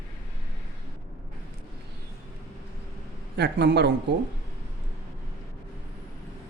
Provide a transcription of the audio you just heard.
এক নম্বর অঙ্ক।